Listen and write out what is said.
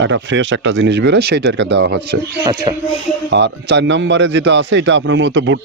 একটা ফ্রেশ একটা জিনিস বেরোয়, সেইটা আর কি দেওয়া হচ্ছে। আচ্ছা। আর 4 নম্বরে যেটা আছে এটা আপনার মূলত ভুট্টা।